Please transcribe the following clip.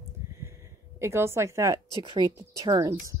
It goes like that to create the turns.